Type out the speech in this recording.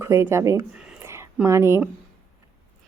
হয়ে যাবে। মানে।